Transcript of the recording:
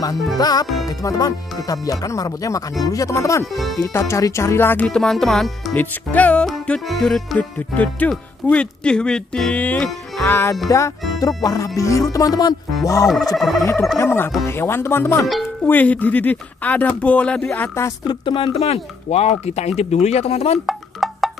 Mantap. Oke teman-teman, kita biarkan marbotnya makan dulu ya teman-teman. Kita cari-cari lagi teman-teman. Let's go. Widih, widih. Ada truk warna biru teman-teman. Wow, sepertinya truknya mengangkut hewan teman-teman. Wih, ada bola di atas truk teman-teman. Wow, kita intip dulu ya teman-teman.